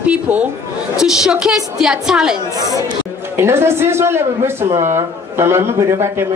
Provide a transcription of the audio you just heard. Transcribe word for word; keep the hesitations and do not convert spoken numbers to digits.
People to showcase their talents.